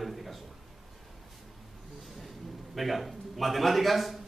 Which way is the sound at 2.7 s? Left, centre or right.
Centre.